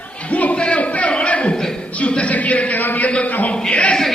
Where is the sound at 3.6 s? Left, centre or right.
Left.